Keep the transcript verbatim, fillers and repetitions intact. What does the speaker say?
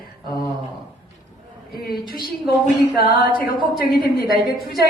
어, 이 주신 거 보니까 제가 걱정이 됩니다. 이게 두 장.